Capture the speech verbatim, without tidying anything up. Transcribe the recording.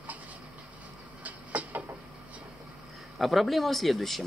А проблема в следующем.